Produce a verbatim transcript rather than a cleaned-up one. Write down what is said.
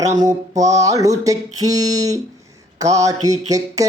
పాలు తెచ్చి కాచి చక్కెర.